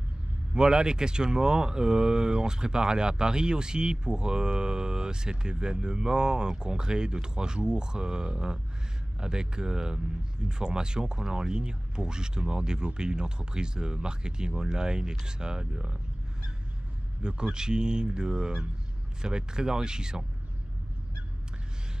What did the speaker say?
Voilà les questionnements. On se prépare à aller à Paris aussi pour cet événement, un congrès de 3 jours avec une formation qu'on a en ligne pour justement développer une entreprise de marketing online et tout ça, de coaching, ça va être très enrichissant.